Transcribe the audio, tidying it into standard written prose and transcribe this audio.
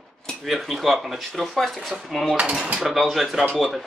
Верхний клапан от 4 фастексов. Мы можем продолжать работать.